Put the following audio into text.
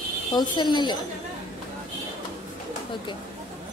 Wholesale নিলে? ওকে।